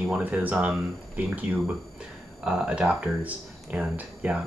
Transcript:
One of his GameCube adapters, and yeah,